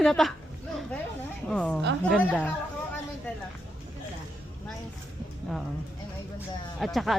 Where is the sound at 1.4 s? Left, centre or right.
Centre.